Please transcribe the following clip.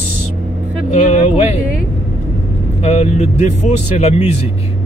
Très bien raconté. Ouais. Le défaut, c'est la musique.